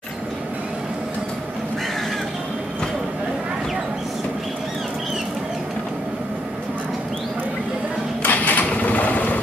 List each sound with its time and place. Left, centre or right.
8.2 s printer: left